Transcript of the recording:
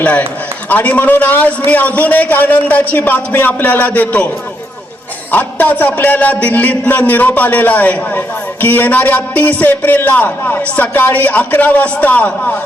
आहे. आणि म्हणून आज मी अजून एक आनंदाची बातमी आपल्याला देतो. आत्ताच आपल्याला दिल्लीतनं निरोप आलेला आहे की येणाऱ्या 30 एप्रिलला सकाळी 11 वाजता.